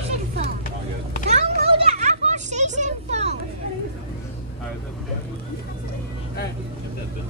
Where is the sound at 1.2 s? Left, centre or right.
Right.